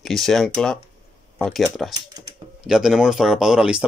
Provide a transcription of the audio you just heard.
Y se ancla aquí atrás. Ya tenemos nuestra grapadora lista.